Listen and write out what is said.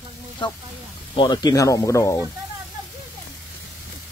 ជប់ មកដល់គិនខាងនោះមកដោអូន។